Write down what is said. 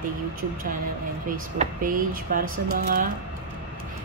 YouTube channel and Facebook page para sa mga